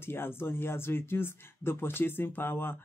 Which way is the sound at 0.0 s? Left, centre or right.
Left.